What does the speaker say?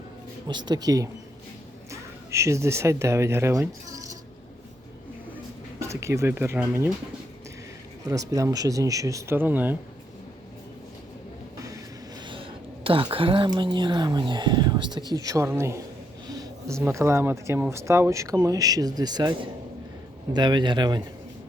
Ось такий 69 гривень. Ось такий вибір ременів. Зараз підемо ще з іншої сторони. Так, ремені, ремені. Ось такий чорний з металевими такими вставочками 69 гривень.